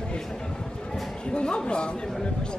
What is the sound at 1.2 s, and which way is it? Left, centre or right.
Speech, left.